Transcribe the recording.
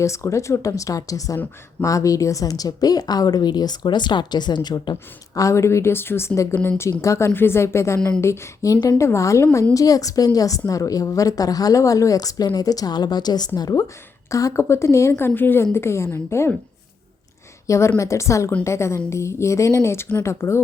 కూడా చూడటం స్టార్ట్ చేశాను. మా వీడియోస్ అని చెప్పి ఆవిడ వీడియోస్ కూడా స్టార్ట్ చేశాను చూడటం. ఆవిడ వీడియోస్ చూసిన దగ్గర నుంచి ఇంకా కన్ఫ్యూజ్ అయిపోయేదాన్నండి. ఏంటంటే వాళ్ళు మంచిగా ఎక్స్ప్లెయిన్ చేస్తున్నారు, ఎవరి తరహాలో వాళ్ళు ఎక్స్ప్లెయిన్ అయితే చాలా బాగా చేస్తున్నారు. కాకపోతే నేను కన్ఫ్యూజ్ ఎందుకు అయ్యానంటే, ఎవరి మెథడ్స్ వాళ్ళకు ఉంటాయి కదండి. ఏదైనా నేర్చుకునేటప్పుడు.